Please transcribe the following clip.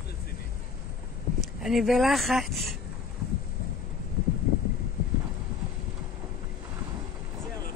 אני בלחץ.